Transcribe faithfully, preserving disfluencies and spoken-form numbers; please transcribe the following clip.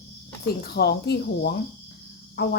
สิ่งของที่หวง เอาไว้